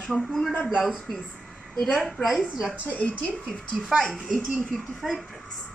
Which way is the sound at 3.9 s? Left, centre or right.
Centre.